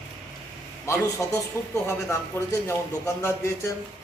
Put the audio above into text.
মানুষ স্বতঃস্ফূর্তভাবে দান করেছেন, যেমন দোকানদার দিয়েছেন।